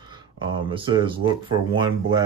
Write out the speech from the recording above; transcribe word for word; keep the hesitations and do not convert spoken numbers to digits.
Um, it says look for one black.